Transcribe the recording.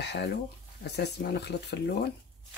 حاله أساس ما نخلط في اللون.